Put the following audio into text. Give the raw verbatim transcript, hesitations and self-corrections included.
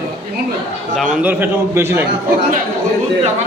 জামান্দর ফেটো বেশি লাগে।